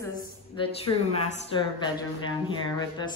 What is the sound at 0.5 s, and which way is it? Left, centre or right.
Speech, left.